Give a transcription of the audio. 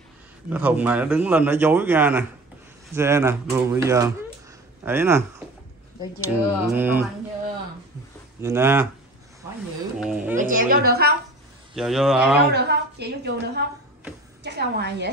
Cái thùng này nó đứng lên nó dối ra nè. Xe nè, rồi bây giờ ấy nè. Được chưa? Ừ. Con ăn chưa? Nhìn nè. Khó dữ. Rồi trèo vô được không? Trèo vô được không? Trèo vô được không? Trèo vô chuồng được không? Chắc ra ngoài dễ.